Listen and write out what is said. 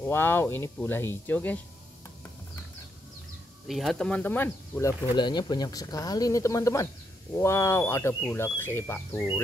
Wow, ini bola hijau guys. Lihat teman-teman, bola-bolanya banyak sekali nih teman-teman. Wow, ada bola sepak bola.